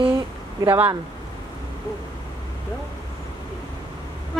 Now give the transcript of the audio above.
Gravant. 1, 2.